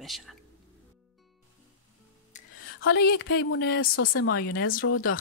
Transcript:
بشن. حالا یک پیمونه سس مایونز رو داخل.